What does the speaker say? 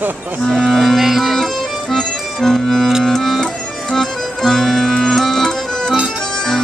Amazing.